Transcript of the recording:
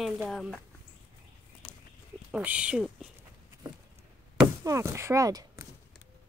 And, oh shoot. Ah, crud.